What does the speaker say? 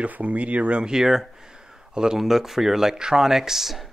Beautiful media room here, a little nook for your electronics.